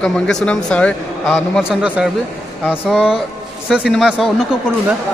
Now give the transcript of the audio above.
Ménggésunam sir, Numal Chandra sir bí, so, sé cinema so onno ko role?